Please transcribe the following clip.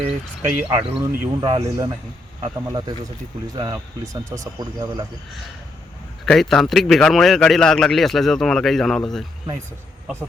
काही आढळून येऊन राहिलेलं नाही. आता मला त्याच्यासाठी पोलिसांचा सपोर्ट घ्यावा लागेल. काही तांत्रिक बिघाडमुळे गाडीला आग लागली असल्याचं तुम्हाला काही जाणवलं जाईल? नाही सर, असं.